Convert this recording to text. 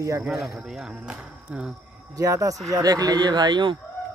दिया गया है। हाँ। ज़्यादा से ज़्यादा देख लीजिए भाइयों।